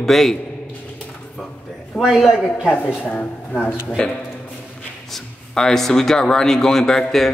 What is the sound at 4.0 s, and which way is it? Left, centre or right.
A man's voice, centre.